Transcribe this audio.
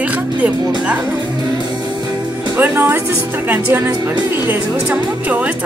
Dejan de volar. Bueno, esta es otra canción, espero que les guste mucho. Esta.